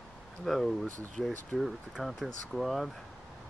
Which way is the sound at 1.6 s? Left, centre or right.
Centre.